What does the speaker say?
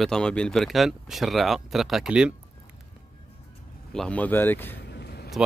ما بين بركان شراعه طريقه كليم. اللهم بارك.